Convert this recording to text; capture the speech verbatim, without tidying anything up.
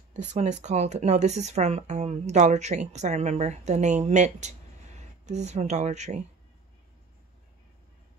This one is called, no, this is from um, Dollar Tree, because I remember the name, Mint. This is from Dollar Tree.